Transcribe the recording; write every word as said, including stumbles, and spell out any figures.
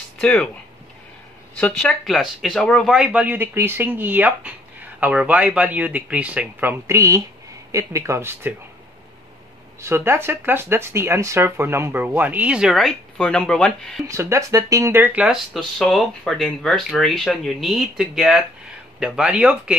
two. So check, class, is our y value decreasing? Yep. Our y value decreasing from three, it becomes two. So that's it, class. That's the answer for number one. Easy, right? For number one. So that's the thing there, class. To solve for the inverse variation, you need to get the value of k.